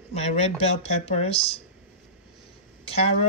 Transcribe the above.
My red bell peppers, carrot.